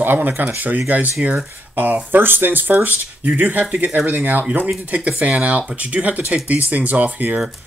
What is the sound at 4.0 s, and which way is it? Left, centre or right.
Speech, right.